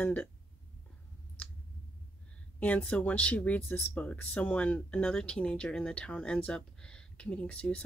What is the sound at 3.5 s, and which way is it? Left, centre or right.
Speech, left.